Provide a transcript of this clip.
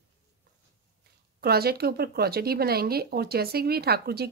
Crochet के ऊपर crochet ही बनाएंगे और जैसे भी ठाकुर जी।